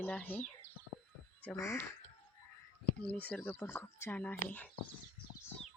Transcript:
आहे, त्यामुळे निसर्ग पण खूप छान आहे.